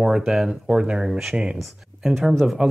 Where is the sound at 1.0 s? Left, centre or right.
Centre.